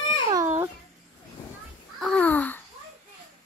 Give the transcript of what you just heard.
Oh. Ah.